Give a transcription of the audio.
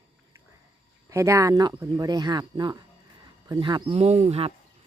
เพดานเนาะเพิ่นบ่ได้หับเนาะ เพิ่นหับมุงหับ